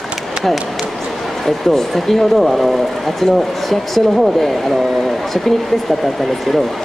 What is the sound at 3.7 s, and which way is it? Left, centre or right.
Speech, centre.